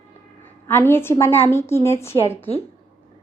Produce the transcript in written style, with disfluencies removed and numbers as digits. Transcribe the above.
আনিয়েছি মানে আমি কিনেছি আর কি।